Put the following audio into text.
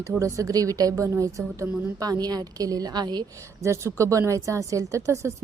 थोडंसं gravy type बनवायचं होतं म्हणून पाणी ॲड केलेलं आहे. जर सुकं बनवायचं असेल तर तसंच.